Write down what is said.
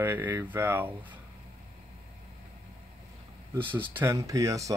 A valve. This is 10 psi.